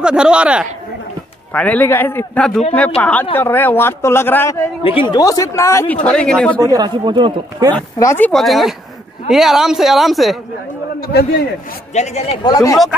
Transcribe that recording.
का धरो आ रहा है। फाइनली गाइस इतना धूप में पहाड़ चढ़ रहे हैं, वाट तो लग रहा है, लेकिन जोश इतना है कि छोड़ेंगे नहीं उसको। रांची पहुंचो तो रांची पहुंचेंगे ये आराम से, आराम से। तुम लोग।